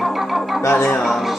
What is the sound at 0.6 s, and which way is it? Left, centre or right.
Speech, left.